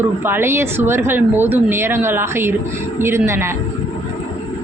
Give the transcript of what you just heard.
பழைய சுவர்கள் மோதும் நேரங்களாக இருந்தன.